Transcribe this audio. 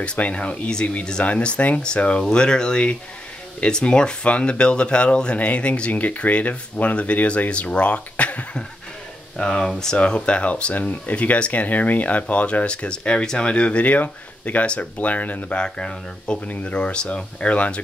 Explain how easy we designed this thing. So literally, it's more fun to build a pedal than anything because you can get creative. One of the videos I used a rock. So I hope that helps. And if you guys can't hear me, I apologize because every time I do a video, the guys start blaring in the background or opening the door. So airlines are